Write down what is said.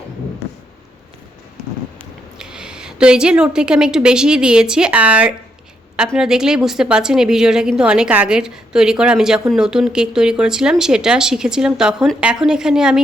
তো এই যে লোড থেকে আমি একটু বেশিই দিয়েছি, আর আপনারা দেখলেই বুঝতে পারছেন এই ভিডিওটা কিন্তু অনেক আগের তৈরি করা। আমি যখন নতুন কেক তৈরি করেছিলাম সেটা শিখেছিলাম তখন। এখন এখানে আমি